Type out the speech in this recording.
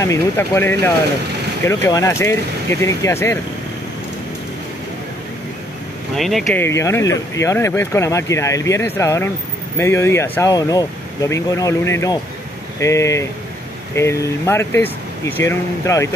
Minuta, cuál es qué es lo que van a hacer, qué tienen que hacer. Imaginen que llegaron el jueves con la máquina, el viernes trabajaron mediodía, sábado no, domingo no, lunes no. El martes hicieron un trabajito.